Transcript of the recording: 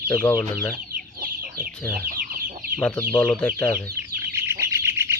Governor না? আচ্ছা, মাথাত বলো তো একটা আছে।